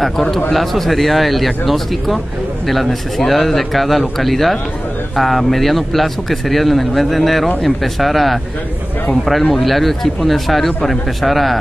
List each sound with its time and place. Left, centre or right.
0.0 s a man's voice: centre